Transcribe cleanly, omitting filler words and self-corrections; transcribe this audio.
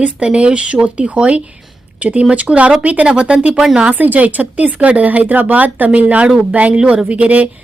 તેને શોધતી હોય, જેથી મજકૂર આરોપી તેના વતનથી પણ નાસી જઈ છત્તીસગઢ, હૈદરાબાદ, તમિલનાડુ, બેંગ્લોર વગેરે.